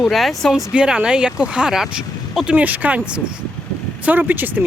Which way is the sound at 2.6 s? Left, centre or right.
Right.